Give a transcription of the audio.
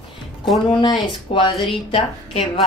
Con una escuadrita que va.